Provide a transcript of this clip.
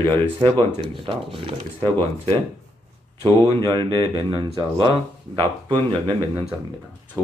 13번째입니다. 오늘 13번째. 좋은 열매 맺는 자와 나쁜 열매 맺는 자입니다.